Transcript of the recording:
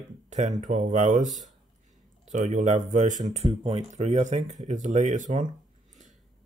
10-12 hours. So you'll have version 2.3, I think, is the latest one.